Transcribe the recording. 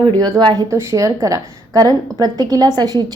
Video जो आहे तो शेअर करा, कारण प्रत्येकीलाच अशी इच्छा.